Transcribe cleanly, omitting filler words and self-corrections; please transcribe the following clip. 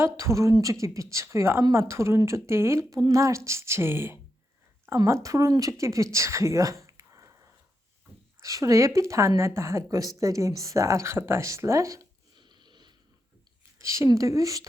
Turuncu gibi çıkıyor ama turuncu değil, bunlar çiçeği. Ama turuncu gibi çıkıyor. Şuraya bir tane daha göstereyim size arkadaşlar. Şimdi 3